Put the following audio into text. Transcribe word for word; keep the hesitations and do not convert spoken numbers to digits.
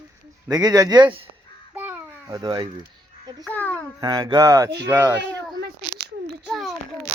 দেখি জাজিস হয়তো আসবে। হ্যাঁ, গাছ গাছ। এরকম একটা কি সুন্দর।